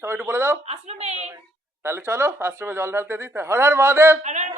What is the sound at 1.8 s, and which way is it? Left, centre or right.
A woman's voice, right.